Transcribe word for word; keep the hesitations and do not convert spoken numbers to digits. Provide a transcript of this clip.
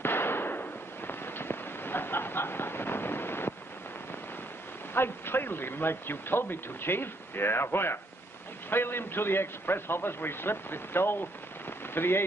I trailed him like you told me to, Chief. Yeah, where? I trailed him to the express office where he slipped the dough to the